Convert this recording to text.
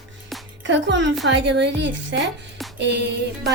Kakaonun faydaları ise